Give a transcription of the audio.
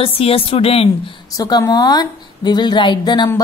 Here student. So come on, we will write the number.